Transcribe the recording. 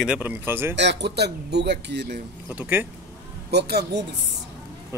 Né, pra me fazer? É a conta buga aqui, né? Quanto o quê? Boca Gubs.